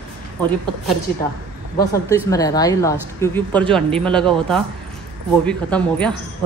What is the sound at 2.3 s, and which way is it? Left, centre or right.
A woman's voice, centre.